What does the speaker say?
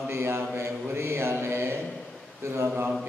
တရားပဲ၊ ဝီရိယလည်း သူတော်ကောင်းတ